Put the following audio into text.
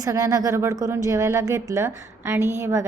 सगळ्यांना गडबड करून जेवायला घेतलं. आणि हे बघा.